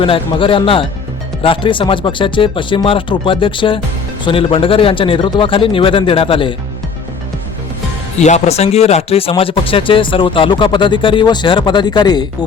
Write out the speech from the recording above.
विनायक मगर यांना राष्ट्रीय समाज पक्षाचे पश्चिम महाराष्ट्र उपाध्यक्ष सुनील बंडगर यांच्या नेतृत्वाखाली निवेदन देण्यात आले. या प्रसंगी राष्ट्रीय समाज पक्षाचे सर्व तालुका पदाधिकारी व शहर पदाधिकारी.